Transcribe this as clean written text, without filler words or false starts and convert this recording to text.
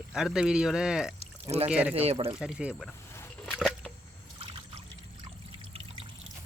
அடுத்த வீடியோவில் ஓகே சரி செய்யப்படும். சரி செய்யப்படும்.